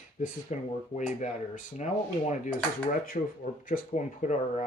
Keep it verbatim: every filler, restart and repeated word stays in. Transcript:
This is gonna work way better. So now what we wanna do is just retro, or just go and put our,